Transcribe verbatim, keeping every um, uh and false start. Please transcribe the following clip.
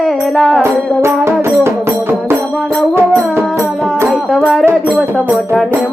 आयतवार दिवस मोठा नेमान उगवला. आयतवार दिवस मोठा.